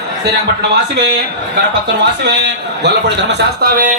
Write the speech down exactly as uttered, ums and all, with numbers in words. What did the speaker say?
Srirangapatna వాసివే, కరపత్తూరు వాసివే, Gollapudi ధర్మశాస్త్రావే.